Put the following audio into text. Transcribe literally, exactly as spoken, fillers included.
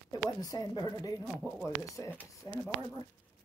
It wasn't San Bernardino. What was it? Santa Barbara?